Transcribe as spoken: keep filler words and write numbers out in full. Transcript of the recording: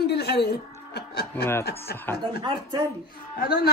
ندير الحرير. الله يعطيك الصحة. هذا النهار الثاني. هذا.